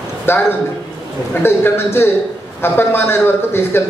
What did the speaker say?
దారి ఉంది. అంటే ఇక్కడ నుంచి అప్పర్ మానేరు వరకు తీసుకెళ్తారు.